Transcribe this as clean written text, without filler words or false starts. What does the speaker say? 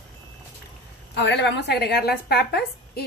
Ahora le vamos a agregar las papas y